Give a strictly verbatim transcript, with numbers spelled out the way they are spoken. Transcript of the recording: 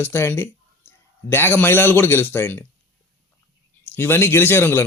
గెలుస్తాయండి. డేగ మైలాలు కూడా గెలుస్తాయండి. ఇవన్నీ గెలిచే రంగులు.